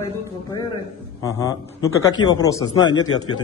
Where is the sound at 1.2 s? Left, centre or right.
Centre.